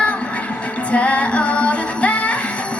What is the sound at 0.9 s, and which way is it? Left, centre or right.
Music, left.